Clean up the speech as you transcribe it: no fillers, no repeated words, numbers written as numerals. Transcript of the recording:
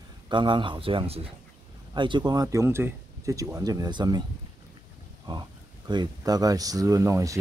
刚刚好这样子。啊，伊这讲啊中这一丸这毋知啥物，哦，可以大概湿润弄一下。